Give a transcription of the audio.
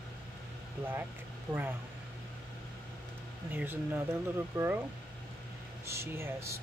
Black, brown. And here's another little girl. She has